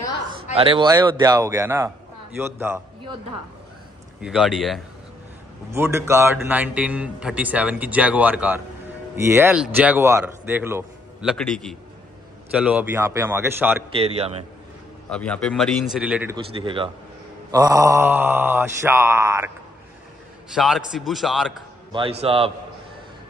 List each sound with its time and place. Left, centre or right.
0.6 s speech: centre
4.2 s a man's voice: centre
13.9 s speech: right
15.0 s a man's voice: centre
16.5 s speech: centre
20.5 s a man's voice: centre
22.2 s speech: right